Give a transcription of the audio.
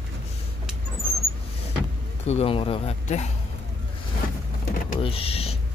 Ko'p yomg'ir yog'yapti. Xo'sh.